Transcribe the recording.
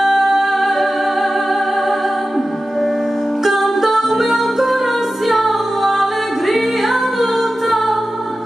Canta o meu coração, a alegria voltou.